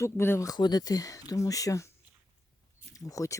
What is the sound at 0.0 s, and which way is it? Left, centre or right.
Speech, left.